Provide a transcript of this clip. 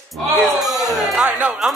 All right, no, I'm.